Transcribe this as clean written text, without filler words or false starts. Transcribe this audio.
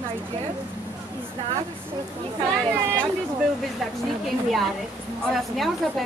Najpierw i znak i Krawiec był wyznacznikiem wiary oraz miał zapewnić.